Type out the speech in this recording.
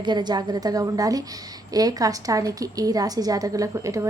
దగ్గర జాగ్రత్తగా ఉండాలి. ఏ కష్టానికి ఈ రాశి జాతకులకు ఎటువంటి.